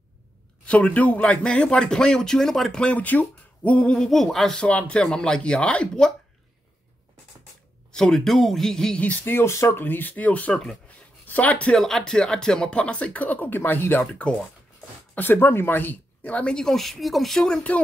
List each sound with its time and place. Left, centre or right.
0.7 s speech: centre
4.6 s speech: centre
7.9 s speech: centre
9.2 s speech: left
10.5 s speech: centre
11.2 s speech: left
11.7 s speech: centre; by 14.0 s left
15.1 s speech: left; by 17.6 s centre